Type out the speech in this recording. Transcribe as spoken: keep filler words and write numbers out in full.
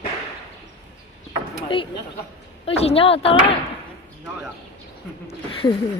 Ôi chị nhỏ tao đó.